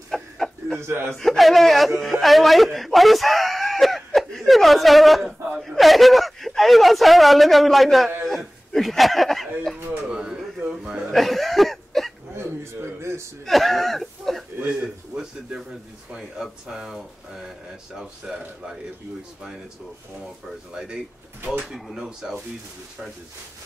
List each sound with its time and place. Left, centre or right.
0.1 s a sound: centre
0.7 s speech: right
1.1 s speech: centre
8.3 s a sound: centre
10.0 s a sound: centre
11.1 s cough: centre
12.4 s a sound: right
13.5 s speech: centre
14.7 s a man's voice: centre
20.7 s speech: centre
21.6 s speech: centre
21.9 s speech: centre